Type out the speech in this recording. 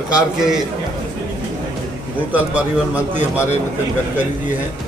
सरकार के भूतल परिवहन मंत्री हमारे नितिन गडकरी जी हैं।